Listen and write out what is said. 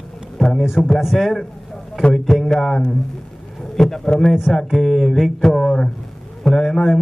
Para mí es un placer que hoy tengan esta promesa que Víctor, una vez más,